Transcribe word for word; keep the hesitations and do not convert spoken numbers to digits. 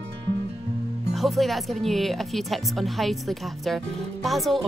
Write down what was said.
Hopefully that's given you a few tips on how to look after basil.